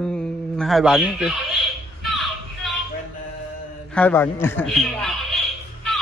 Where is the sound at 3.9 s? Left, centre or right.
Centre.